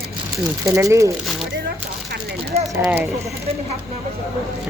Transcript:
เฟอร์รารี่นะคะ ได้รถสองคันเลยนะ ใช่ ได้ไหมครับน้ำไม่สวยลูก